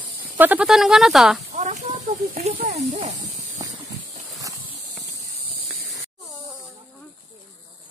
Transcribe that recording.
Foto-foto nang kono to? Ora foto, video pendek.